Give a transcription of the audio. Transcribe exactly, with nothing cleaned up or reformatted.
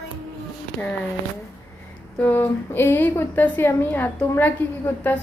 হ্যাঁ, তো এই করতেছি আমি। আর তোমরা কি কি করতেছো?